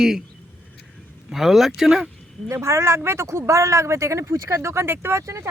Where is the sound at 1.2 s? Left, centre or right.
Centre.